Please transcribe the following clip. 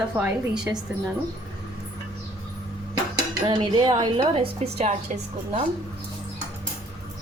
Of oil తీసేస్తున్నాను. మనం ఇదే ఆయిల్లో రెసిపీ స్టార్ట్ చేసుకుందాం.